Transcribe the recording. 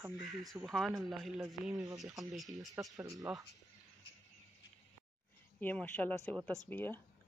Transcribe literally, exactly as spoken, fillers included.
सुबहान अल्लाहिल अज़ीम व बिहम्दिही अस्तगफिरुल्लाह। ये माशाल्लाह से वो तस्बीह है।